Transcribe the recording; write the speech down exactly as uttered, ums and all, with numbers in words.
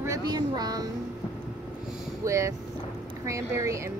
Caribbean rum with cranberry and